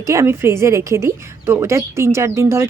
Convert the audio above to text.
আমি ফ্রিজে রেখে দিই। তো ওটা 3-4 দিন ধরো।